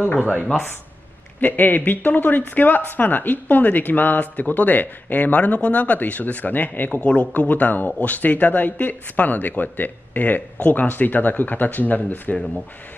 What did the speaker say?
がございます。で、ビットの取り付けはスパナ1本でできますってことで、丸ノコなんかと一緒ですかね。ここロックボタンを押していただいて、スパナでこうやって、交換していただく形になるんですけれども。